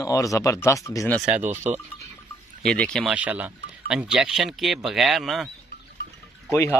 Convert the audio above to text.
और ज़बरदस्त बिज़नेस है दोस्तों। ये देखिए माशाल्लाह, इंजेक्शन के बगैर ना कोई।